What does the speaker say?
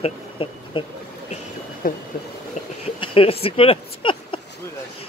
C'est quoi là?